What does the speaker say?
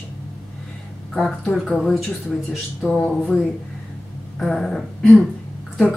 Как только вы чувствуете, что вы... Как только